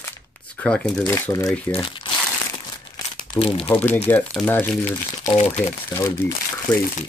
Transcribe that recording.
Let's crack into this one right here. Boom. Hoping to get, imagine these are just all hits. That would be crazy.